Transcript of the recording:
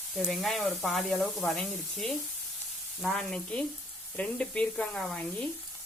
இப்போ வெங்காயம் ஒரு பாதி அளவுக்கு வதங்கிருச்சு. நான் இன்னைக்கு 2 பீர்க்கங்காய் வாங்கி